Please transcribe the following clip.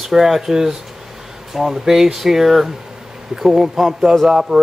Scratches on the base here. The coolant pump does operate.